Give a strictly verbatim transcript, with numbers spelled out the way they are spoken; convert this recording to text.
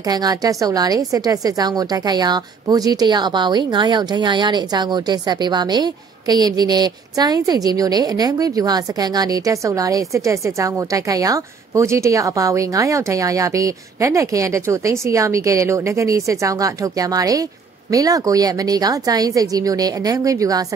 ခန်းကတက်ဆုပ်လာတဲ့စစ်တပ်စစ်ကြောင်းကိုတိုက်ခိုက်ရာ ဗိုလ်ကြီးတယောက်အပါအဝင် ငါးယောက်ဒဏ်ရာရတဲ့အကြောင်းကိုတင်ဆက်ပေးပါမယ်။ ကရင်ပြည်နယ် ကြာအင်းဆိပ်ကြီးမြို့နယ် အနန်းကွင်းဗျူဟာစခန်းကနေတက်ဆုပ်လာတဲ့စစ်တပ်စစ်ကြောင်းကိုတိုက်ခိုက်ရာ ဗိုလ်ကြီးတယောက်အပါအဝင် ငါးယောက်ဒဏ်ရာရပြီး လက်နက်ခဲယမ်းတချို့သိမ်းဆည်းရမိခဲ့တယ်လို့ နဂနီစစ်ကြောင်းကထုတ်ပြန်ပါတယ်။ မေလကိုးရက်မနေ့က ကြာအင်းဆိပ်ကြီးမြို့နယ် အနန်းကွင်းဗျူဟာစ